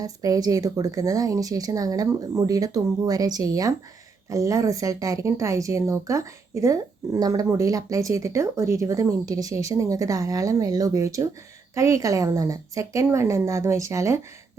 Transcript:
Spray ചെയ്ത് കൊടുക്കുന്നത്. അതിന് ശേഷം ഞങ്ങളുടെ മുടിയുടെ തുമ്പ് വരെ ചെയ്യാം. നല്ല റിസൾട്ടായിരിക്കും. ട്രൈ ചെയ്ത് നോക്കുക. ഇത് നമ്മുടെ മുടിയിൽ അപ്ലൈ ചെയ്തിട്ട് ഒരു 20 മിനിറ്റിന് ശേഷം നിങ്ങൾക്ക് ധാരാളം വെള്ളം ഉപയോഗിച്ച് കഴുകിക്കളയാവുന്നതാണ്. സെക്കൻഡ് വൺ എന്താണെന്ന് വെച്ചാൽ,